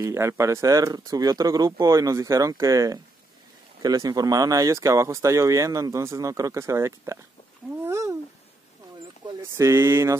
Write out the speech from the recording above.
Y al parecer subió otro grupo y nos dijeron que les informaron a ellos que abajo está lloviendo, entonces no creo que se vaya a quitar. Sí, no.